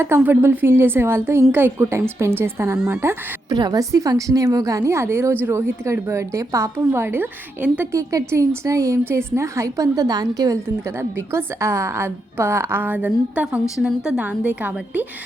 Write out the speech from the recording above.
Comfortable feel చేసే వాళ్ళతో ఇంకా ఎక్కువ టైం స్పెండ్ చేస్తానన్నమాట. ప్రవస్తి ఫంక్షన్ ఏమో కానీ అదే రోజు రోహిత్ గడి బర్త్డే. పాపం వాడు ఎంత కేక్ కట్ చేయించినా ఏం చేసినా హైప్ అంతా దానికే వెళ్తుంది కదా, because అదంతా ఫంక్షన్ అంతా దాందే కాబట్టి.